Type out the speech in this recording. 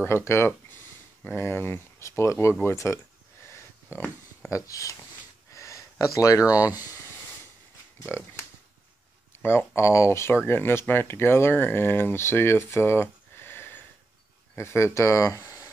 Hook up and split wood with it. So that's later on. But well, I'll start getting this back together and see if it